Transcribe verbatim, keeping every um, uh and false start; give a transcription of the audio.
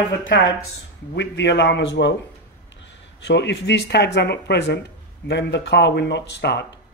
Tags with the alarm as well. So if these tags are not present, then the car will not start.